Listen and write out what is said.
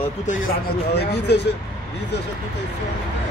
Tutaj jest, ale widzę, że tutaj są.